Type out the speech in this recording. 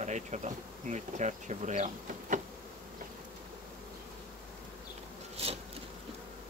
Aici, dar nu e chiar ce vroiam.